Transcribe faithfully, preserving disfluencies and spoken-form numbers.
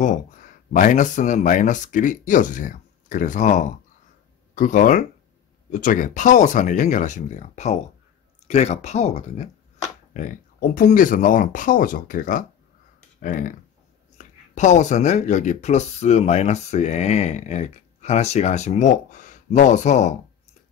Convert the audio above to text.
마이너스는 마이너스끼리 이어주세요. 그래서 그걸 이쪽에 파워선에 연결하시면 돼요. 파워. 걔가 파워거든요. 예. 온풍기에서 나오는 파워죠, 걔가. 예. 파워선을 여기 플러스 마이너스에 예, 하나씩 하나씩 모 넣어서.